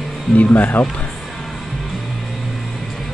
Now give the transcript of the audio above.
Need my help?